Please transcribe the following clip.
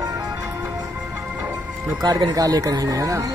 लोग काट के निकाल लेकर नहीं है ना।